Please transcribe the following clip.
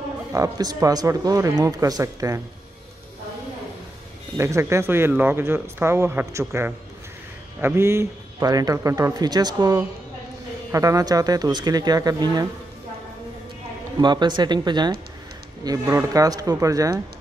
आप इस पासवर्ड को रिमूव कर सकते हैं। देख सकते हैं, सो ये लॉक जो था वो हट चुका है। अभी parental control features को हटाना चाहते हैं तो उसके लिए क्या करनी है, वापस सेटिंग पे जाएं, ये ब्रॉडकास्ट के ऊपर जाएं।